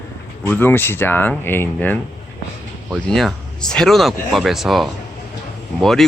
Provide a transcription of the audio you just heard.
무등시장에 있는 어디냐? 새로나 국밥에서 머리.